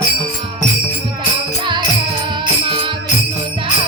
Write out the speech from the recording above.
महाविष्णूचा अवतार, महाविष्णूचा.